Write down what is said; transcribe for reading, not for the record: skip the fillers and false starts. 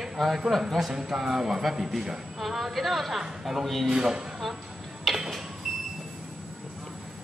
啊，姑娘唔該，想加還翻 BB 㗎。啊，幾多個茶？啊，6226。好。